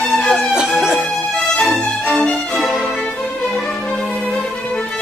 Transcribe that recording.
(no speech)